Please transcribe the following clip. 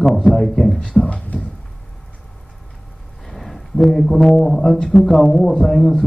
間を再建したわけです。で、この安置空間を再現する。